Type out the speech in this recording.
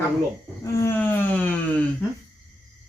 ลม